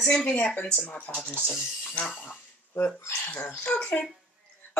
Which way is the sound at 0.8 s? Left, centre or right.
Left.